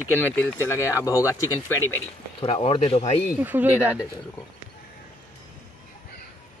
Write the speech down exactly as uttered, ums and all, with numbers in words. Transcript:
Chicken में तेल चला गया, अब होगा chicken peri peri. थोड़ा और दे दो भाई। दे रहा दे दो, रुको।